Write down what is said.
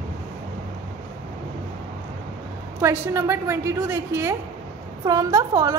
Question number 22 देखिए, from the following.